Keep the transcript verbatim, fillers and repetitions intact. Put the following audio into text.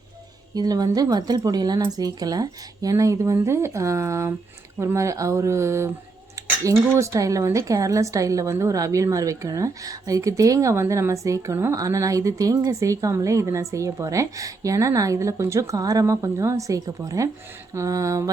இதில் வந்து வத்தல் பொடியெல்லாம் நான் சேர்க்கலை. ஏன்னா இது வந்து ஒரு மாதிரி ஒரு எங்கள் ஊர் ஸ்டைலில் வந்து கேரளா ஸ்டைலில் வந்து ஒரு அவியல் மாதிரி வைக்கணும். அதுக்கு தேங்காய் வந்து நம்ம சேர்க்கணும். ஆனால் நான் இது தேங்காய் சேர்க்காமலே இது நான் செய்ய போகிறேன். ஏன்னா நான் இதில் கொஞ்சம் காரமாக கொஞ்சம் சேர்க்க போகிறேன்.